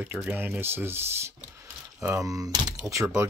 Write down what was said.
Victor Guynes' Ultra Bug.